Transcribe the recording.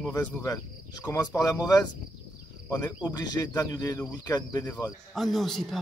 Mauvaise nouvelle. Je commence par la mauvaise. On est obligé d'annuler le week-end bénévole. Oh non, c'est pas